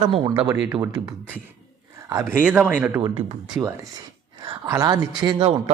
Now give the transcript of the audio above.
ఉండబడేటువంటి బుద్ధి, అభేదమైనటువంటి బుద్ధి వారిది. అలా నిశ్చయంగా ఉంటారు.